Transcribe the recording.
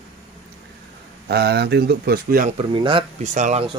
Nah, nanti untuk bosku yang berminat bisa langsung.